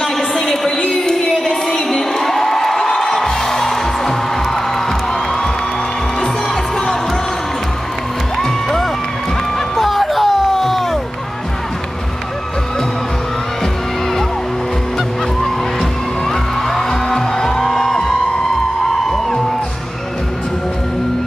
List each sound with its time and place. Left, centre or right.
0.0 s a sound: centre
0.7 s crowd: centre
3.0 s music: centre
8.4 s music: centre
15.4 s music: centre